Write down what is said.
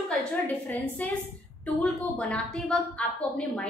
Cultural differences tool को बनाते वक्त आपको अपने माइंड